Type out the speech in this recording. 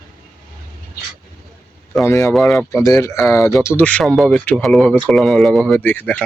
তো আমি আবার আপনাদের যতদূর সম্ভব একটু ভালোভাবে খোলামেলাভাবে দেখানোর।